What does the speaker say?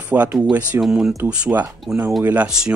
Fwa tou ou wè se yon moun tou swa ou nan yon relasyon.